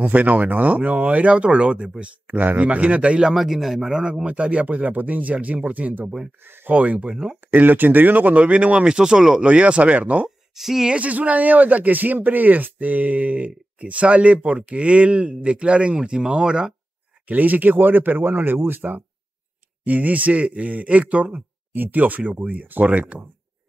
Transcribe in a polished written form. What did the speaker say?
Un fenómeno, ¿no? No, era otro lote, pues. Claro. Imagínate ahí la máquina de Maradona, cómo estaría, pues, la potencia al 100%, pues. Joven, pues, ¿no? El 81, cuando viene un amistoso, lo llegas a ver, ¿no? Sí, esa es una anécdota que siempre, que sale porque él declara en última hora, que le dice qué jugadores peruanos le gusta, y dice Héctor y Teófilo Cubillas. Correcto.